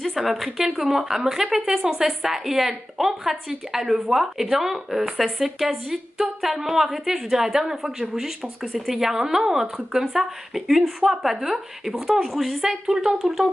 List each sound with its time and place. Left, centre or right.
0.0 s a woman's voice: centre
12.8 s a woman's voice: centre